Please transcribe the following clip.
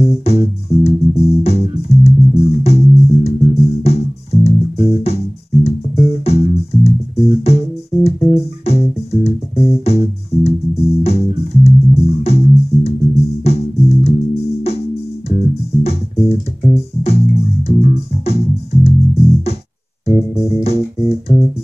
(no speech)